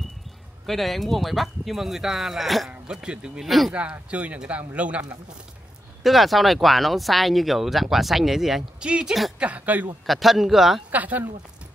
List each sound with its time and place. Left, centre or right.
0.7 s speech: centre
2.7 s speech: centre
3.4 s speech: centre
3.7 s speech: centre
6.0 s speech: centre
10.0 s speech: centre
10.9 s speech: centre